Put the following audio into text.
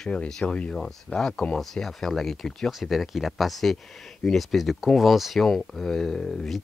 Et survivant à cela, a commencé à faire de l'agriculture, c'est-à-dire qu'il a passé une espèce de convention.